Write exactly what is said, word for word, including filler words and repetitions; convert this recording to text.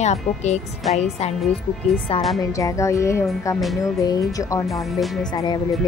आपको cakes, fries, sandwich, cookies सारा मिल जाएगा। ये है उनका मेन्यू, वेज और नॉन वेज में सारे अवेलेबल।